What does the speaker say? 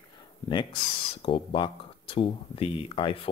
Next, go back to the iPhone.